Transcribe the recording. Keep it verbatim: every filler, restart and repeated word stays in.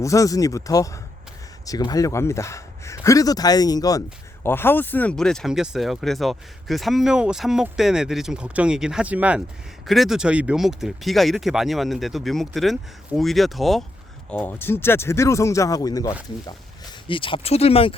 우선순위부터 지금 하려고 합니다. 그래도 다행인 건 어, 하우스는 물에 잠겼어요. 그래서 그 삽목, 삽목된 애들이 좀 걱정이긴 하지만 그래도 저희 묘목들, 비가 이렇게 많이 왔는데도 묘목들은 오히려 더 어, 진짜 제대로 성장하고 있는 것 같습니다. 이 잡초들만.